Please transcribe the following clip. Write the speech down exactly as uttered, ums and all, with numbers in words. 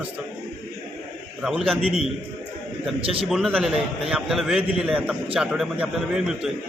नसतं. राहुल गांधींनी त्यांच्याशी बोलणं झालेलं आहे, त्यांनी आपल्याला वेळ दिलेला आहे. आता पुढच्या आठवड्यामध्ये आपल्याला वेळ मिळतोय.